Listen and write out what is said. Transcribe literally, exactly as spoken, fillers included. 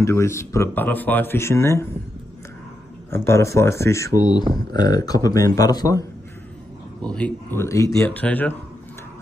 Do is put a butterfly fish in there. A butterfly fish will, uh, copperband butterfly, will eat, will eat the Aiptasia.